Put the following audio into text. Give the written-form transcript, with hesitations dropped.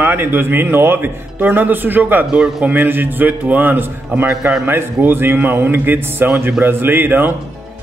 Em 2009, tornando-se o jogador com menos de 18 anos a marcar mais gols em uma única edição de Brasileirão.